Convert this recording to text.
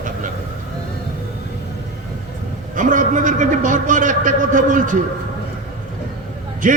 ভাবনা করছি। আমরা আপনাদের কাছে বারবার একটা কথা বলছি যে।